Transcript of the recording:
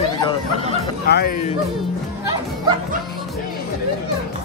Ej.